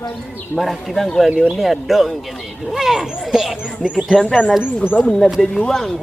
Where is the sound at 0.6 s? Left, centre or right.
Centre.